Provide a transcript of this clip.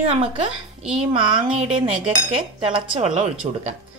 നമുക്ക് ഈ മാങ്ങയുടെ നെകക്കെ തിളച്ച വെള്ളം ഒഴിച്ചു കൊടുക്കാം.